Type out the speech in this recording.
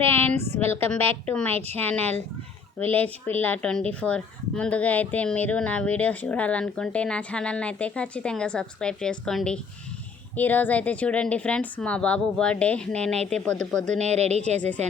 Friends, welcome back to my channel village పిల్ల 24. ముందుగా అయితే మీరు నా వీడియోస్ చూడాలనుకుంటే నా ఛానల్ని అయితే ఖచ్చితంగా సబ్స్క్రైబ్ చేసుకోండి. ఈరోజు అయితే చూడండి ఫ్రెండ్స్, మా బాబు బర్త్డే. నేనైతే పొద్దు పొద్దునే రెడీ చేసేసాను.